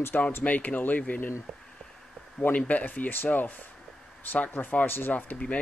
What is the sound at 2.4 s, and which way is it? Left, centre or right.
Speech, left.